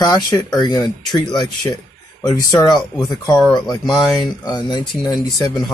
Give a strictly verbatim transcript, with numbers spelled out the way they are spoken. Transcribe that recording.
Trash it or you're gonna treat it like shit. But if you start out with a car like mine, a nineteen ninety-seven